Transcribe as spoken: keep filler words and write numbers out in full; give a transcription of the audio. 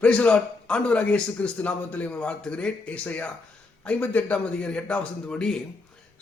Praise Lord. ஆண்டவராக இயேசு கிறிஸ்து நாமத்திலே உங்களை வாழ்த்துகிறேன். ஏசாயா ஐம்பத்தி எட்டாம் அதிகாரம் எட்டாம் வசனத்தின்படி.